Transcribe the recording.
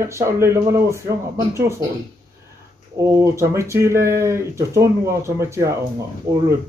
Sao lelei lava lau Afioga. Manatua foi, o tamaiti le i totonu lava o tamaiti aoga, o le.